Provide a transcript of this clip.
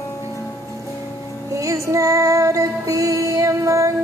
He is now to be among.